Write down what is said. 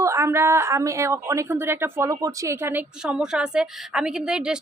আমি অনেকক্ষণ ধরে একটা ফলো করছি, এখানে একটু সমস্যা আছে। আমি কিন্তু এই ড্রেস।